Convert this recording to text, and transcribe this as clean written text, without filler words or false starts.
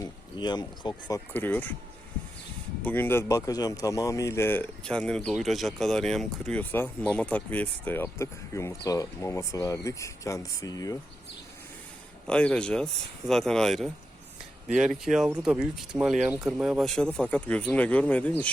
Yem ufak ufak kırıyor. Bugün de bakacağım, tamamıyla kendini doyuracak kadar yem kırıyorsa mama takviyesi de yaptık. Yumurta maması verdik. Kendisi yiyor. Ayıracağız. Zaten ayrı. Diğer iki yavru da büyük ihtimal yem kırmaya başladı fakat gözümle görmediğim için.